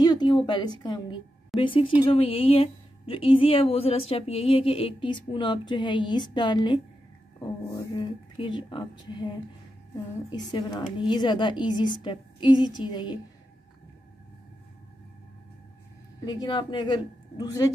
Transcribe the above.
होती हैं वो पहले सिखाऊंगी। बेसिक चीज़ों में यही है, जो इजी है वो ज़रा स्टेप यही है कि 1 टीस्पून आप जो है यीस्ट डाल लें और फिर आप जो है इससे बना लें। ये ज़्यादा easy step, easy चीज़ है ये। लेकिन आपने अगर दूसरे